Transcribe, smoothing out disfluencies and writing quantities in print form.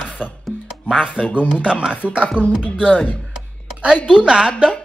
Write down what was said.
Massa, eu ganho muita massa. Eu tava ficando muito grande. Aí do nada,